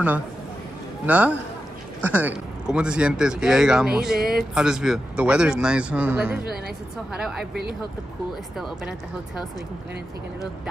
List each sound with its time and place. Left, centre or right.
1.0 s speech: centre
8.5 s speech: centre